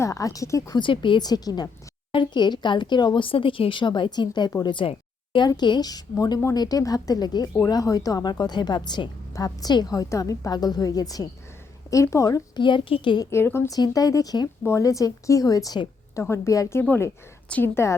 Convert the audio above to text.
আখিকে খুঁজে পেয়েছে কিনা। পিআরকের কালকের অবস্থা দেখে সবাই চিন্তায় পড়ে যায়। পিআরকে মনে মনে এটাই ভাবতে লাগে, ওরা হয়তো আমার কথাই ভাবছে, ভাবছে হয়তো আমি পাগল হয়ে গেছি। এরপর পিআরকে এরকম চিন্তায় দেখে বলে যে কি হয়েছে। তখন পিআরকে বলে চিন্তা।